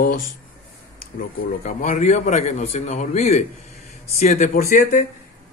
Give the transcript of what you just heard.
Lo colocamos arriba para que no se nos olvide. 7 por 7,